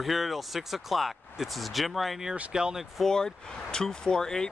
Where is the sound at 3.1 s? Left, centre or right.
Centre.